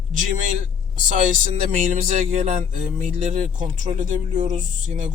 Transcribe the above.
Gmail sayesinde mailimize gelen mailleri kontrol edebiliyoruz. Yine.